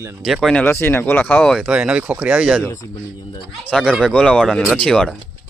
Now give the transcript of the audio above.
જે કોઈને લસ્સીને ગોલા ખાવા હોય તો એ નવી ખોખરી આવી જાજો. લસ્સી બની ગઈ અંદાજે. સાગરભાઈ ગોલાવાળા ને લચ્છીવાળા.